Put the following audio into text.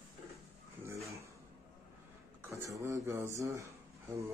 Котёл i, gazi, hamma.